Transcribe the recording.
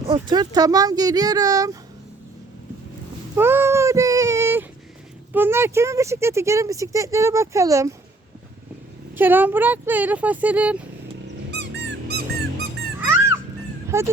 Otur. Tamam, geliyorum. Oley. Bunlar kimin bisikleti? Gelin bisikletlere bakalım. Kerem Burak'la Elif Asel'in. Hadi.